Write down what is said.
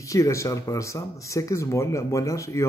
2 ile çarparsam 8 molar iyon.